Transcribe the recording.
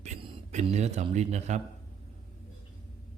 เป็นเนื้อสำริดนะครับ